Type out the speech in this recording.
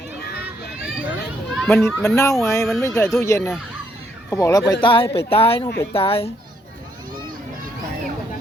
มันเน่าไง มันไม่ใส่ตู้เย็นนะ เขาบอกแล้วไปใต้ ไปใต้นู่น ไปใต้